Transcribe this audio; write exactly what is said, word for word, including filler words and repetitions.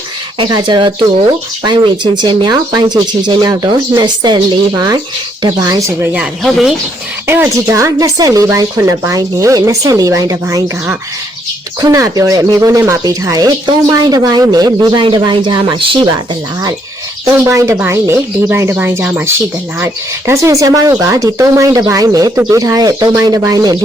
အဲ့ခါကျတော့သူ့ကိုပိုင်းဝေချင်းချင်းမြှောက်ပိုင်းခြေချင်းချင်းမြှောက်တော့နှစ်ဆယ့်လေးပိုင်းတစ်ပိုင်းဆိုပြီးရပြီ။ဟုတ်ပြီ။အဲ့တော့ဒီကနှစ်ဆယ့်လေးပိုင်းခုနစ်ပိုင်းနဲ့နှစ်ဆယ့်လေးပိုင်းတစ်ပိုင်းကခုနပြောတဲ့မေးခွန်းထဲမှာပေးထားတဲ့သုံးပိုင်းတစ်ပိုင်းနဲ့လေးပိုင်းတစ်ပိုင်းကြားမှာရှိပါသလားတဲ့။သုံးပိုင်းတစ်ပိုင်းနဲ့လေးပိုင်းတစ်ပိုင်းကြားမှာရှိသလားတဲ့။ဒါဆိုရင်ဆရာမတို့ကဒီသုံးပိုင်းတစ်ပိုင်းနဲ့သူပေးထားတဲ့သုံးပိုင်းတစ်ပိုင်းနဲ့